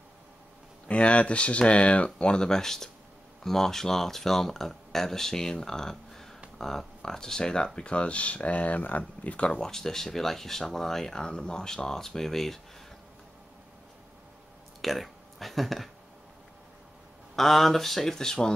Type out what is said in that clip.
Yeah, this is one of the best martial arts film I've ever seen. I have to say that because and you've got to watch this if you like your samurai and martial arts movies. Get it. And I've saved this one.